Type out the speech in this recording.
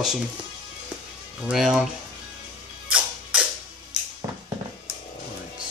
Them around like